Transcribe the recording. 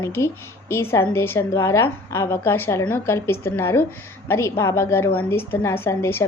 ఈ సందేశం ద్వారా అవకాశాలను కల్పిస్తున్నారు. మరి బాబాగారు అందిస్తున్న సందేశం.